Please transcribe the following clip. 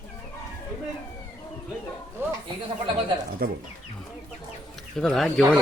आता बोल. हे बघा, जेवण.